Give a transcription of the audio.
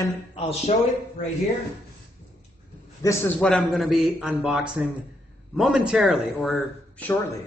And I'll show it right here. This is what I'm going to be unboxing momentarily or shortly.